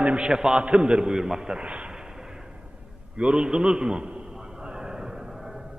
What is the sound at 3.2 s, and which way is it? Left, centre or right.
Speech, right.